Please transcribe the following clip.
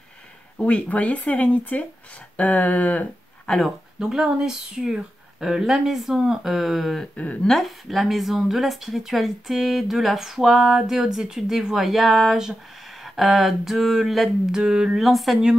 Oui, voyez, sérénité. Alors, donc là, on est sur la maison 9, la maison de la spiritualité, de la foi, des hautes études, des voyages, de l'enseignement.